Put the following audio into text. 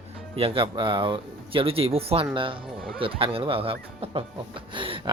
อย่างกับ เจียรุจิบุฟฟอนนะโอ้โหเกิดทันกันหรือเปล่าครับ